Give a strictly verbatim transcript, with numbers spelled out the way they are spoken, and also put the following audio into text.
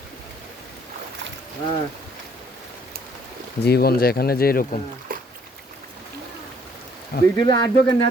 হ্যাঁ। জীবন যেখানে যেরকম। তুই দিলে আট দোকান।